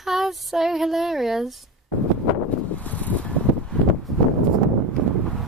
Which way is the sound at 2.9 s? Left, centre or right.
Left.